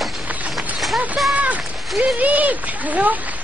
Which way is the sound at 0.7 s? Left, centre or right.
Centre.